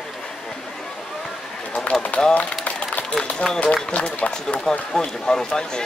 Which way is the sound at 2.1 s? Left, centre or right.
Left.